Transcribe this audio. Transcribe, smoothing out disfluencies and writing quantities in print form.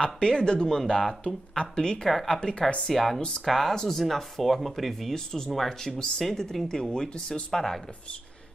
A perda do mandato aplicar-se-á nos casos e na forma previstos no artigo 138 e seus parágrafos.